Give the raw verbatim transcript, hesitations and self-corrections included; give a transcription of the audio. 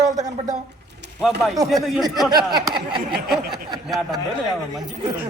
వాళ్ళతో కనపడ్డాం. బాబా, ఇదేందుకు చెప్తున్నా? నేను అటు మంచి.